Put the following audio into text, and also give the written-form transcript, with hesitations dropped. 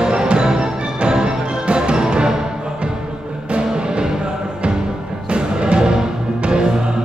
(no speech)